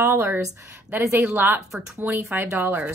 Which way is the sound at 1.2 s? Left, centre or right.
Right.